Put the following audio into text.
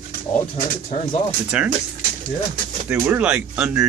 Oh, it turns off. It turns? Yeah. They were like under.